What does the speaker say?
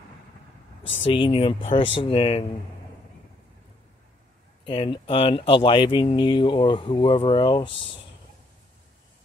Seeing you in person and unaliving you or whoever else.